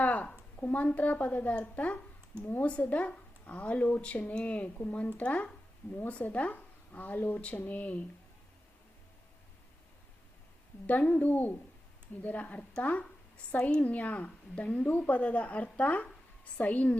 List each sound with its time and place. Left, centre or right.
0.0 s a woman's voice: left
2.4 s a woman's voice: left
10.8 s a woman's voice: left